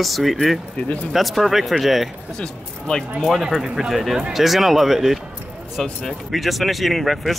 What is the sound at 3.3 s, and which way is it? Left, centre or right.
Speech, centre.